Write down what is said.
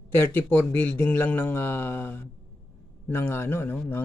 34 building lang ng ano, no, ng